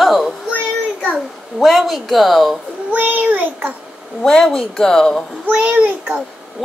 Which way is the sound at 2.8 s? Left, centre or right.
Right.